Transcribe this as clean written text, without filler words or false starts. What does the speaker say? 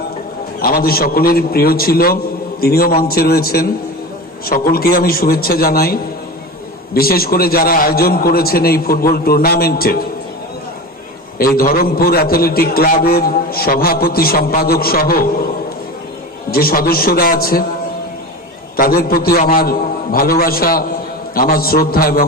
আমাদের সকলের প্রিয় ছিল, তিনিও মঞ্চে রয়েছেন। সকলকেই আমি শুভেচ্ছা জানাই, বিশেষ করে যারা আয়োজন করেছেন এই ফুটবল টুর্নামেন্টের, এই ধরমপুর অ্যাথলেটিক ক্লাবের সভাপতি, সম্পাদক সহ যে সদস্যরা আছে তাদের প্রতি আমার ভালোবাসা, আমার শ্রদ্ধা এবং